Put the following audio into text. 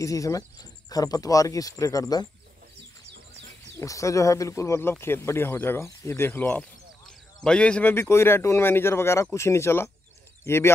इसी समय खरपतवार की स्प्रे कर दें, उससे जो है बिल्कुल मतलब खेत बढ़िया हो जाएगा। ये देख लो आप भाइयों, इसमें भी कोई रेटून मैनेजर वगैरह कुछ नहीं चला। ये भी।